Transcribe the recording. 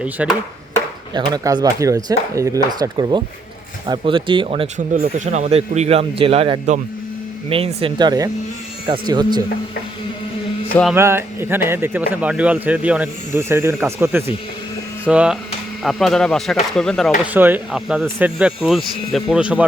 এই সারি এখনও কাজ বাকি রয়েছে, এইগুলো স্টার্ট করব। আর প্রজেক্টটি অনেক সুন্দর লোকেশন, আমাদের কুড়িগ্রাম জেলার একদম মেইন সেন্টারে কাজটি হচ্ছে। সো আমরা এখানে দেখতে পাচ্ছেন বাউন্ডারি ওয়াল ছেড়ে দিয়ে অনেক দূর ছেড়ে দিয়ে কাজ করতেছি। সো আপনারা যারা বাসা কাজ করবেন তারা অবশ্যই আপনাদের সেটব্যাক রুলস যে পৌরসভার।